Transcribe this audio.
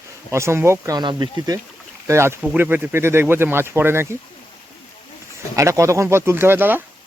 অসম্ভব, কেননা বৃষ্টিতে। তাই আজ পুকুরে পেতে পেতে দেখবো যে মাছ পড়ে নাকি। আর এটা কতক্ষণ পর তুলতে হয় দাদা?